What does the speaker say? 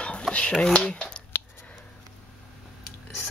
I'll just show you.